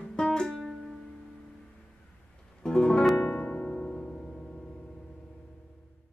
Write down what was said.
(no speech)